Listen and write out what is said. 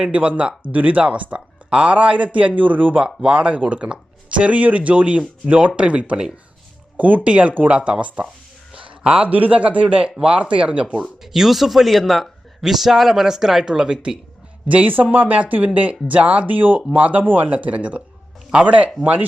വേണ്ടി വന്ന ദുരിതാവസ്ഥ. 6500 രൂപ വാടക കൊടുക്കണം. ചെറിയൊരു ജോലിയും ലോട്ടറി വിൽപ്പനയും, കൂട്ടിയാൽ കൂടാത്ത അവസ്ഥ. ആ ദുരിതകഥയുടെ വാർത്തയറിഞ്ഞപ്പോൾ യൂസുഫ് അലി എന്ന വിശാല മനസ്കനായിട്ടുള്ള വ്യക്തി ജയ്സമ്മ മാത്യുവിന്റെ ജാതിയോ മതമോ അല്ല തിരഞ്ഞത്. അവിടെ.